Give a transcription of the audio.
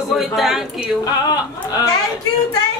Thank you. Thank you, thank.